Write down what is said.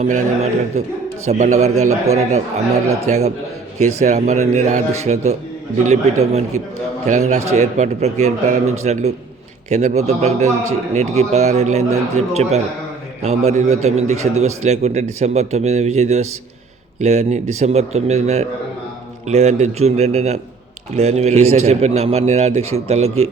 రామరాజు మాట్లాడుతూ సబ్బండ వర్గాల పోరాటం, అమరుల త్యాగం, కేసీఆర్ అమర నిరాహార దీక్షలతో ఢిల్లీ పీఠం వణికి తెలంగాణ రాష్ట్ర ఏర్పాటు ప్రక్రియను ప్రారంభించినట్లు కేంద్ర ప్రభుత్వం ప్రకటించి నేటికి 16 ఏళ్లైందని చెప్పారు. నవంబర్ 29 దీక్ష దివస్ లేకుంటే డిసెంబర్ 9 విజయ్ దివస్ లేదని, డిసెంబర్ 9న లేదంటే జూన్ 2న లేదని కేసీఆర్ చేపట్టిన అమర నిరాహార దీక్ష తలకి.